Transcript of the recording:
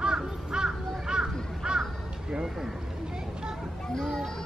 柔らかいんだ。ね。